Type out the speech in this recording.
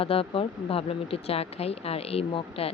খাওয়া দাওয়ার পর ভাবলাম একটু চা খাই। আর এই মগটা